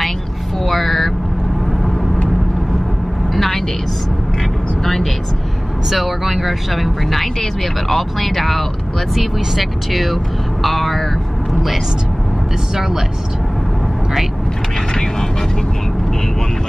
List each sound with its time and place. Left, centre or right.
0.7 s vehicle: centre
3.3 s vehicle: centre
5.9 s speech: centre
7.9 s speech: centre
12.7 s speech: centre